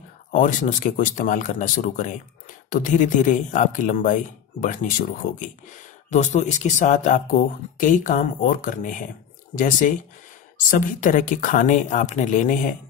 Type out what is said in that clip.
और इस नुस्खे को इस्तेमाल करना शुरू करें तो धीरे धीरे आपकी लंबाई बढ़नी शुरू होगी। दोस्तों, इसके साथ आपको कई काम और करने हैं, जैसे सभी तरह के खाने आपने लेने हैं।